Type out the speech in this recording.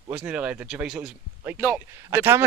Wasn't really a Digivice. It was like No,